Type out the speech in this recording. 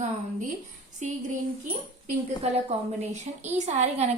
ఉంది. Sea green కి pink colour combination. ఈ శారీ కనుక.